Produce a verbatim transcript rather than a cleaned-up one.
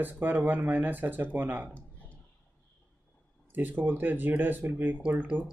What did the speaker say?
Square one minus h upon r. इसको बोलते हैं g dash will be equal to.